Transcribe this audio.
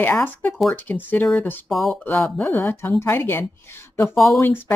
I ask the court to consider the tongue-tied again, the following